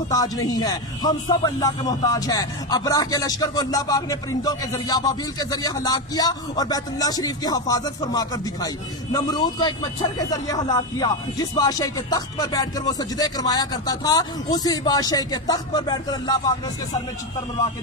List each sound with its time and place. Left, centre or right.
0.5 s speech: centre